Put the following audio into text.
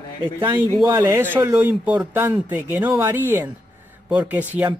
Están iguales, eso es lo importante, que no varíen. Porque si